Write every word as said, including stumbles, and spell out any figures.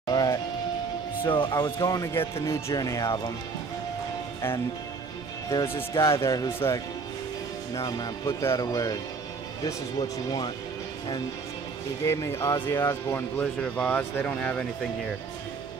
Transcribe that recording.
All right. So I was going to get the new Journey album, and there was this guy there who's like, "Nah, man, put that away. This is what you want." And he gave me Ozzy Osbourne, Blizzard of Ozz. They don't have anything here.